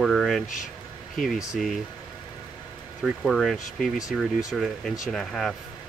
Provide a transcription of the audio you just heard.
1/4 inch PVC, 3/4 inch PVC reducer to 1.5 inch.